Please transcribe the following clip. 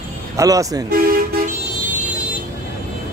ভালো আছেন?